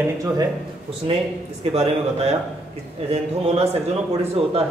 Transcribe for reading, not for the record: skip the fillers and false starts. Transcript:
जो है उसने इसके बारे में बताया कि जेंथोमोनास एक्सोनोपोडिस जो होता।